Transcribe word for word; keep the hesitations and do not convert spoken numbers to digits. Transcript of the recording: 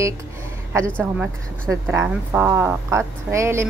هادو تا هما خمسة دراهم فقط. غير.